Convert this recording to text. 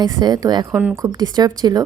তো এখন খুব ডিস্টার্ব ছিল।